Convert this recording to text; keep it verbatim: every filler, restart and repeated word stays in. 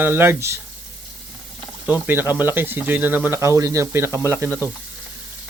Large. Ito, ang pinakamalaki. Si Joy na naman nakahuli niya ang pinakamalaki na to.